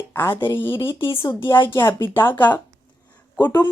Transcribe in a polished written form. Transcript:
ಆದರೆ ಈ ರೀತಿ ಸುದ್ದಿಯಾಗಿ ಹಬ್ಬಿದ್ದಾಗ ಕುಟುಂಬ.